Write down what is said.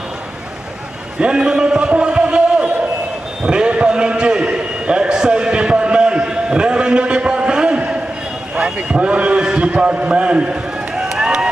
నేను మిమ్మల్ని తప్పు పట్టట్లేదు. రేపటి నుంచి excise department, revenue department, police department.